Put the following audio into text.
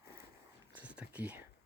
Це такий.